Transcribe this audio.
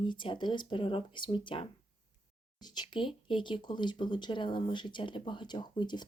Ініціативи з переробки сміття. Річки, які колись були джерелами життя для багатьох видів.